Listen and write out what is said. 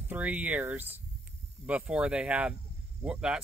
3 years before they have that.